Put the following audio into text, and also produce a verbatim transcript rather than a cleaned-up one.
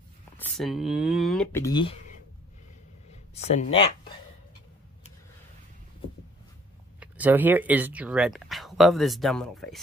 Snippety. Snap. So here is Dread. I love this dumb little face.